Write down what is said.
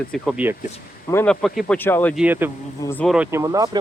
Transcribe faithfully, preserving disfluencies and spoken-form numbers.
Цих об'єктів. Ми навпаки почали діяти в зворотньому напрямку.